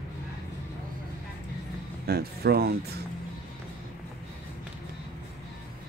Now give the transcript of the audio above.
And front.